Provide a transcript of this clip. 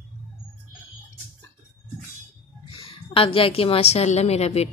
अब जाके माशाअल्लाह मेरा बेटा।